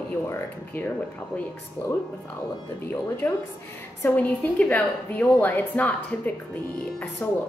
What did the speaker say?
Your computer would probably explode with all of the viola jokes. So when you think about viola, it's not typically a solo.